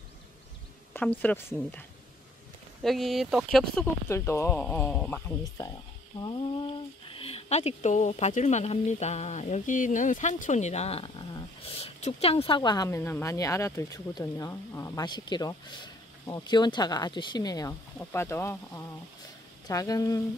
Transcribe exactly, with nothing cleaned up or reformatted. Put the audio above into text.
탐스럽습니다. 여기 또 겹수국들도 어, 많이 있어요. 아, 아직도 봐줄만 합니다. 여기는 산촌이라 죽장사과 하면은 많이 알아들 주거든요. 어, 맛있기로. 어, 기온차가 아주 심해요. 오빠도 어, 작은